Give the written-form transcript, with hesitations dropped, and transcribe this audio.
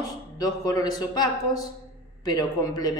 Dos colores opacos, pero complementarios.